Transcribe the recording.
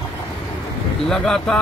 लगातार।